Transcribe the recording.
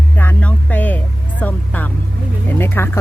ร้านน้องเต้ส้มตำเห็นไหมคะเขา